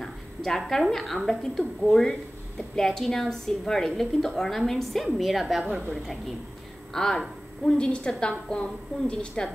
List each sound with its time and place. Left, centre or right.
0.0 s a woman's voice: centre
5.6 s a woman's voice: right
6.9 s a woman's voice: centre